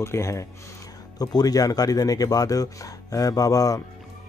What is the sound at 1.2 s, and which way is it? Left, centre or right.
A man's voice, left.